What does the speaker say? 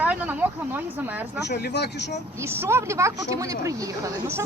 Реально намокла, ноги замерзла. І що, лівак ішов? Ішов лівак, поки ми не приїхали. Ну що.